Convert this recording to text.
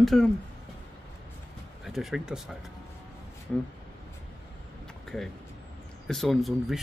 Der schenkt das halt. Hm? Okay. Ist so ein